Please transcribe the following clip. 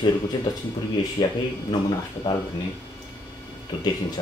चाहिँ दक्षिण पूर्वी एसियाकै नमुना अस्पताल भन्ने त्यो देखिन्छ।